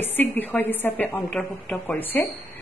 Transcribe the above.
ঐচ্ছিক বিষয় হিচাপে অন্তৰ্ভুক্ত কৰিছে।